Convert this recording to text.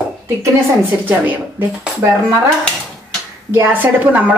Thickness അനുസരിച്ചാണ് wave. ബർണറ് gas അടുപ്പ് നമ്മൾ